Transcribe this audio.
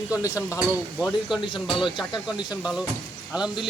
Condition ভালো, বডির condition ভালো, চাকার কন্ডিশন ভালো, আলহামদুলিল্লাহ।